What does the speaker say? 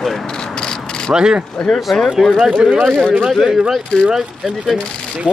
Right here. Right here, right here. To your right, to your right, to your right, to your right, to your right. MGK.